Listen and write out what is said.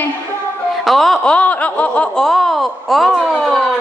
Oh, oh, oh, oh, oh, oh, oh.